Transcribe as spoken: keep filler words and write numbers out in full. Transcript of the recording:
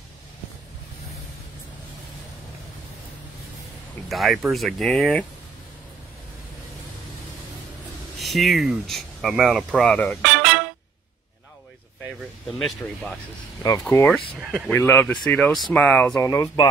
Diapers again. Huge amount of product. And always a favorite, the mystery boxes. Of course, we love to see those smiles on those boxes.